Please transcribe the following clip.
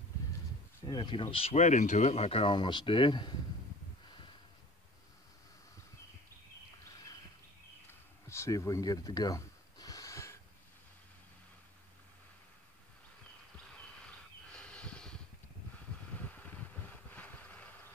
And if you don't sweat into it like I almost did, let's see if we can get it to go.